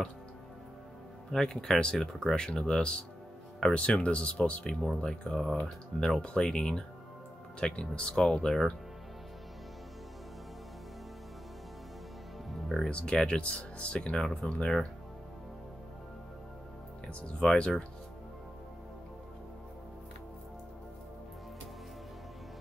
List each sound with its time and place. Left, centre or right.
1.3 s speech: centre
4.8 s speech: centre
12.6 s music: centre
12.9 s speech: centre
17.4 s speech: centre